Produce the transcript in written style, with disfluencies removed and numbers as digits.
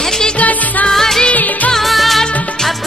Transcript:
देगा सारी बात।